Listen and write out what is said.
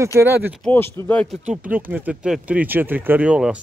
Idete radit poštu, dajte tu pljuknite te 3-4 kariole.